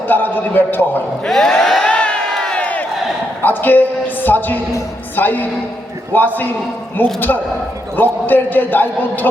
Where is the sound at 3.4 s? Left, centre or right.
Left.